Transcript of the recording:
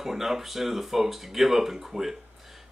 9% of the folks to give up and quit.